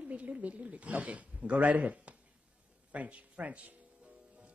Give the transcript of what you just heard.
Okay, go right ahead. French. French.